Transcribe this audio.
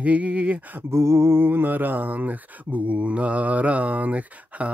Bunaranych, bunaranych.